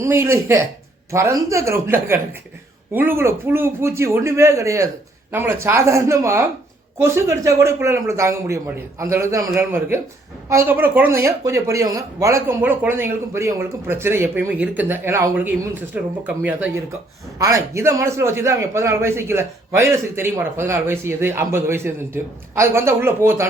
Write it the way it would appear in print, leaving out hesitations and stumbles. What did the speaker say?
உண்மையிலேயே பரந்த கிரவுண்டாக கிடக்கு. உள்ளுக்குள்ள புழு பூச்சி ஒன்றுமே கிடையாது. நம்மளை சாதாரணமாக கொசு கடிச்சா கூட இப்போலாம் நம்மளை தாங்க முடிய மாட்டேங்குது. அந்த அளவுக்கு தான் நம்ம நிலைமை இருக்குது. அதுக்கப்புறம் குழந்தைங்க கொஞ்சம் பெரியவங்க, வழக்கம் போல் குழந்தைங்களுக்கும் பெரியவங்களுக்கும் பிரச்சனை எப்பயுமே இருக்குங்க. ஏன்னா அவங்களுக்கு இம்யூன் சிஸ்டம் ரொம்ப கம்மியாக தான் இருக்கும். ஆனால் இதை மனசில் வச்சு தான் அவங்க 14 வயசு கீழே வைரஸுக்கு தெரியுமா 14 வயசு எது 50 வயசு எதுன்ட்டு. அதுக்கு வந்தால் உள்ளே போகத்தான்.